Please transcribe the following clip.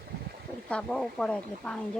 તડકા બહુ પડે એટલે પાણી.